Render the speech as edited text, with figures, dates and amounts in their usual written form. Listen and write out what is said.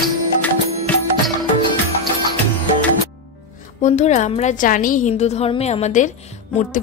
বন্ধুরা, আমরা জানি হিন্দু ধর্মে আমাদের মূর্তি